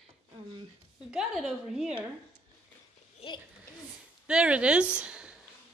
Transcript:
We got it over here. There it is.